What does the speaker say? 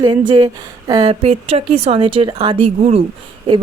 যে পেত্রাকি সনেটের আদি গুরু। এবং